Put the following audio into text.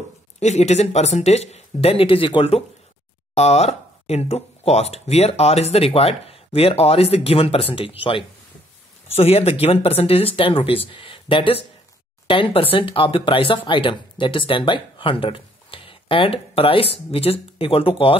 If it is in percentage, then it is equal to R into cost, where R is the required, where R is the given percentage, sorry. So here the given percentage is 10 rupees, that is 10% of the price of item, that is 10 by 100, and price which is equal to cost.